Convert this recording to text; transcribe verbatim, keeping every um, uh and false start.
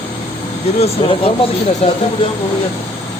Giriyorsun oradan. Gerek kalmadı ki ne zaten. Getir buraya, onu getir.